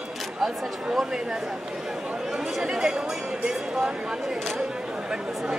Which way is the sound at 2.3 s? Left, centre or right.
Centre.